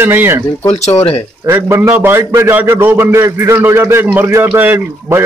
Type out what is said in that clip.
नहीं है, बिल्कुल चोर है। एक बंदा बाइक पे जाके दो बंदे एक्सीडेंट हो जाते हैं, एक मर जाता है, एक।